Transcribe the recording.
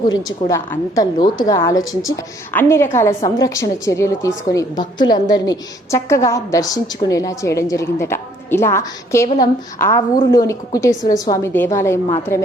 గురించి కూడా అంత లోతుగా ఆలోచించి అన్ని రకాల సంరక్షణ చర్యలు తీసుకొని భక్తులందరినీ చక్కగా దర్శించుకునేలా చేయడం జరిగిందట. ఇలా కేవలం ఆ ఊరులోని కుక్కుటేశ్వర స్వామి దేవాలయం మాత్రమే.